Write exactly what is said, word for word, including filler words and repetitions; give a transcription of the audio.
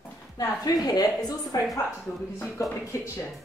Now through here is also very practical because you've got the kitchen.